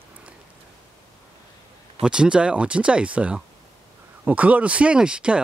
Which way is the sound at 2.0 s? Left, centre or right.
Centre.